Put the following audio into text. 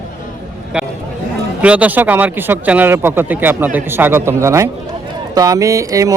প্রিয় দর্শক, আমার কৃষক চ্যানেলের পক্ষ থেকে আপনাদেরকে স্বাগতম জানাই। তো আমি এই